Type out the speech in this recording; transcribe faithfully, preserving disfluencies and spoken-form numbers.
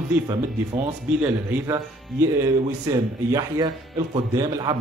نظيفة من ال défense، بلال العيثه، وسام يحيى، القدام لعب.